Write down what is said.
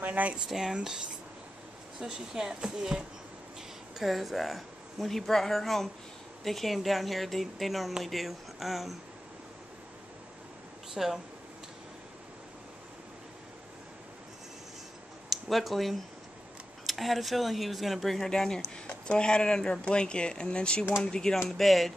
My nightstand, so she can't see it, because when he brought her home, they came down here. They normally do. So luckily, I had a feeling he was going to bring her down here, so I had it under a blanket, and then she wanted to get on the bed.